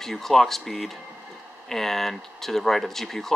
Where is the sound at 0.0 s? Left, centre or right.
Centre.